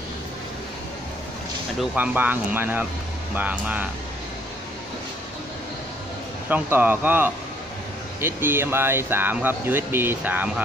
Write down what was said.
มาดูความบางของมันนะครับ บางมาก ช่องต่อก็ HDMI 3 ครับ USB 3 ครับ